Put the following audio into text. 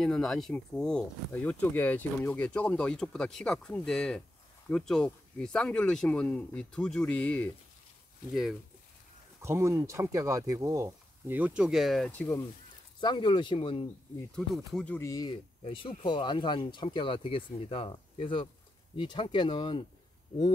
안 심고 요쪽에 지금 요게 조금 더 이쪽보다 키가 큰데 요쪽 이 쌍줄로 심은 이 두 줄이 이제 검은 참깨가 되고, 이제 요쪽에 지금 쌍줄로 심은 이 두 줄이 슈퍼 안산 참깨가 되겠습니다. 그래서 이 참깨는